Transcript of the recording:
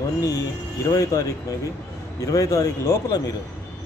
ఇవన్నీ 20 తారీఖు, మేబీ 20 తారీఖు లోపల మీరు.